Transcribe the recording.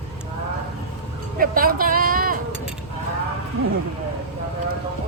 เก็บตังค์จ้า